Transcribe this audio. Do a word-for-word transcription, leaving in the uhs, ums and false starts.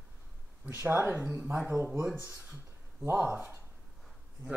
We shot it in Michael Wood's loft. You